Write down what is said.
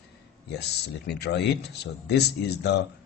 Yes, let me draw it. So this is the